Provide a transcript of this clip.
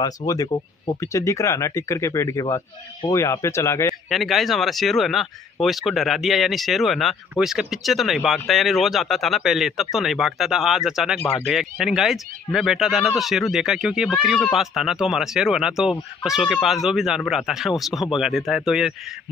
पास, वो देखो वो पीछे दिख रहा है ना टिक्कर के पेड़ के पास, वो यहाँ पे चला गया। यानी गाइस हमारा शेरू है ना वो इसको डरा दिया, यानी शेरू है ना वो इसके पीछे तो नहीं भागता, यानी रोज आता था ना पहले तब तो नहीं भागता था, आज अचानक भाग गया। यानी गाइज मैं बैठा था ना तो शेरू देखा, क्योंकि ये बकरियों के पास था ना, तो हमारा शेरू है ना तो पशुओं के पास जो भी जानवर आता है ना उसको भगा देता है। तो ये।